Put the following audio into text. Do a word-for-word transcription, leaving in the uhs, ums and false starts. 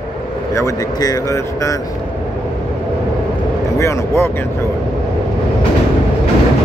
Y'all with the Kid Hood Stunts. And we on a walking tour.